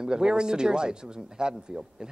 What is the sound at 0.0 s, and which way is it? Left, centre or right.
Speech, centre.